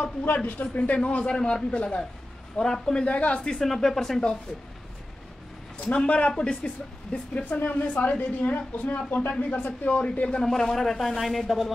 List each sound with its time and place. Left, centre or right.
0.0 s a woman's voice: left
0.9 s speech: left
2.5 s speech: centre
3.1 s a woman's voice: left
3.6 s speech: centre
6.0 s speech: left
7.4 s a woman's voice: left
10.4 s speech: centre